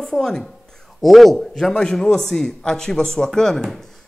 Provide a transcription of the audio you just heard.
Microfone. Ou já imaginou se ativa a sua câmera?